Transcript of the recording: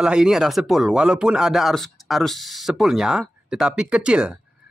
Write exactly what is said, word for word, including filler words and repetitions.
Ini adalah sepul. Walaupun ada arus arus sepulnya, tetapi kecil.